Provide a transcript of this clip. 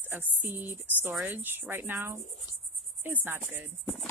Of seed storage right now is not good.